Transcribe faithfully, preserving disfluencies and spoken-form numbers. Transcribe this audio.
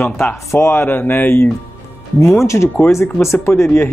Jantar fora, né? E um monte de coisa que você poderia.